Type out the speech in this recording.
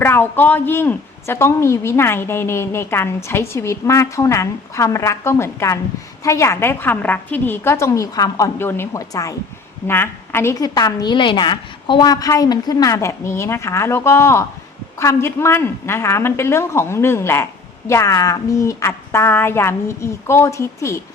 เราก็ยิ่งจะต้องมีวินัยในการใช้ชีวิตมากเท่านั้น ความรักก็เหมือนกัน ถ้าอยากได้ความรักที่ดีก็จงมีความอ่อนโยนในหัวใจนะ อันนี้คือตามนี้เลยนะ เพราะว่าไพ่มันขึ้นมาแบบนี้นะคะ แล้วก็ความยึดมั่นนะคะ มันเป็นเรื่องของหนึ่งแหละ อย่ามีอัตตา อย่ามีอีโก้ทิฏฐิ